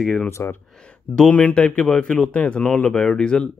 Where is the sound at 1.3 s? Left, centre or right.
Left.